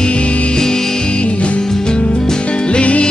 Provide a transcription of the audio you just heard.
Lean.